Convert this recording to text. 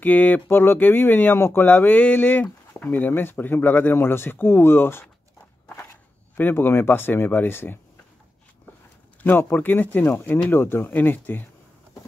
Que por lo que vi veníamos con la BL. Miren, ¿ves? Por ejemplo, acá tenemos los escudos. Esperen porque me pasé, me parece. No, porque en este no, en el otro, en este.